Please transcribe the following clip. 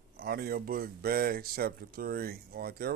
Audiobook Bags, Chapter 3. Like, there